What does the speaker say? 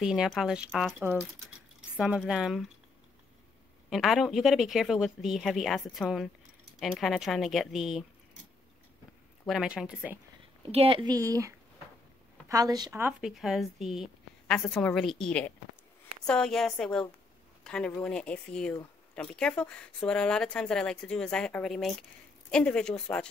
The nail polish off of some of them. And I don't, you got to be careful with the heavy acetone and kind of trying to get the, what am I trying to say? Get the polish off, because the acetone will really eat it. So yes, it will kind of ruin it if you don't be careful. So what a lot of times that I like to do is I already make individual swatches.